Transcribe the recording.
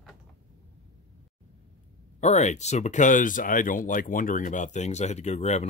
All right, so because I don't like wondering about things, I had to go grab an